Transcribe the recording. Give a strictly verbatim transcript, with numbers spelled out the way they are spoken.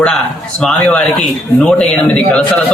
కూడా స్వామివారికి నూట ఎనిమిది కలసలతో.